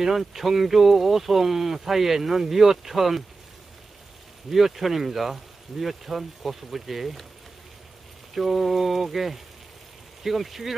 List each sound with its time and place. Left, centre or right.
0.0 s speech: centre
4.5 s speech: centre
8.4 s speech: centre